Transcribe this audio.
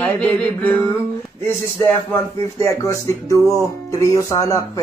Hi, Baby Blue. This is the F-150 Acoustic Duo, Trio sana.